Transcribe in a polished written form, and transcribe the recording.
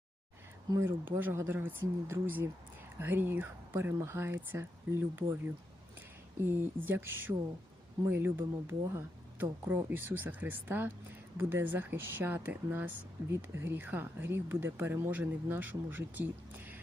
Миру Божого, дорогоцінні друзі, гріх перемагається любов'ю. І якщо ми любимо Бога, то кров Ісуса Христа буде захищати нас від гріха. Гріх буде переможений в нашому житті.